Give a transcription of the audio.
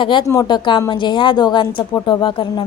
सगळ्यात मोठं काम म्हणजे ह्या दोघांचा पोटोबा करणं.